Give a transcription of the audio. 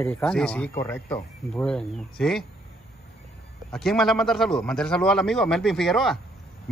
Americana. Sí, sí, correcto. Bueno. Sí. ¿A quién más le va a mandar saludos? Mandar saludos al amigo, a Melvin Figueroa.